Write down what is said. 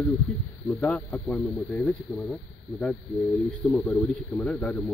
وشوي. نو دا اقوام متحده چې کومه ده، نو دا 21مه فروري چې کومه ده، دا د.